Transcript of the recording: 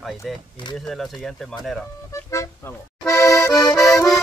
Aide. Y dice de la siguiente manera. Vamos.